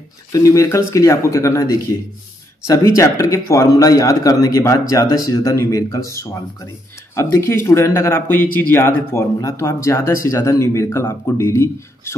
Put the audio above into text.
तो न्यूमेरिकल्स के लिए आपको क्या करना है, देखिए सभी चैप्टर के फॉर्मूला याद करने के बाद ज़्यादा से ज़्यादा न्यूमेरिकल सॉल्व करें। अब देखिए स्टूडेंट, अगर आपको ये चीज़ याद है फॉर्मूला, तो आप ज़्यादा से ज़्यादा न्यूमेरिकल आपको डेली।